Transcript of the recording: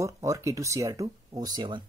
और K2Cr2O7।